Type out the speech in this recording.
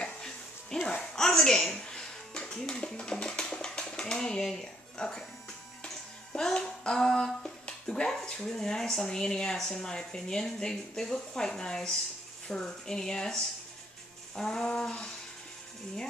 Anyway, on to the game. Yeah. Okay. Well, the graphics are really nice on the NES, in my opinion. They look quite nice for NES. Yeah.